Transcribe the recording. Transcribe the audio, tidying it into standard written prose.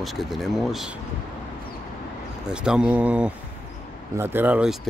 Que tenemos. Estamos lateral oeste.